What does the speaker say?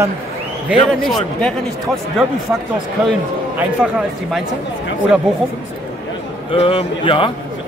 Wäre nicht trotz Derby-Faktors Köln einfacher als die Mainzer oder Bochum? Ja.